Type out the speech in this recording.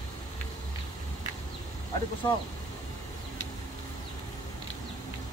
Ada kosong.